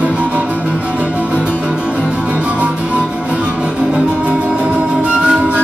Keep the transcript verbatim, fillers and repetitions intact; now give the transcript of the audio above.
(no speech)